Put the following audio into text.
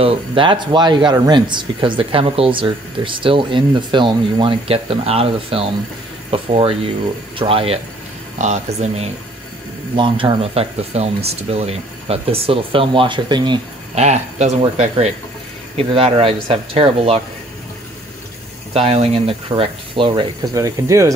So that's why you got to rinse, because the chemicals they're still in the film. You want to get them out of the film before you dry it, because they may long-term affect the film's stability. But this little film washer thingy, doesn't work that great. Either that or I just have terrible luck dialing in the correct flow rate. Because what I can do is